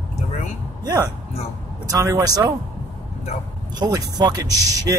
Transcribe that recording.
The Room? Yeah. No. With Tommy Wiseau? No. Holy fucking shit.